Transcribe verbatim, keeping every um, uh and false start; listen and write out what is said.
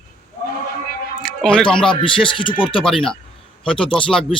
অনেক হয়তো আমরা বিশেষ কিছু করতে পারি না, হয়তো দশ লাখ বিশ।